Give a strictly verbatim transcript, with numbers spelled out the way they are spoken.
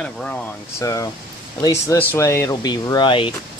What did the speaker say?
Of wrong, so at least this way it'll be right.